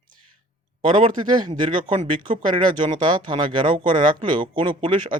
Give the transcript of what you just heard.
পরবর্তীতে দীর্ঘক্ষণ বিক্ষোভকারীরা জনতা থানা ঘেরাও করে রাখলেও কোনো পুলিশ।